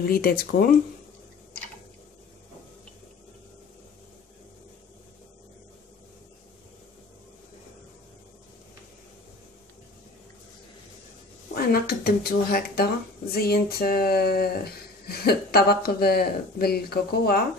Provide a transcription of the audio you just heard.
لوليداتكم. وأنا قدمته هكذا، زينت الطبق بالكوكوا.